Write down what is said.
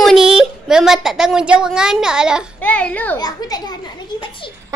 Ni memang tak tanggungjawab dengan anak lah. Hello. Eh, aku tak ada anak lagi, pakcik.